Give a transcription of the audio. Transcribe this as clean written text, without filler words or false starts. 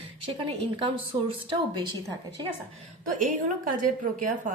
সেখানে ইনকাম সোর্সটাও বেশি থাকে, ঠিক আছে? তো এই হলো কাজের প্রক্রিয়া।